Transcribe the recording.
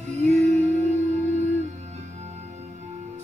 You.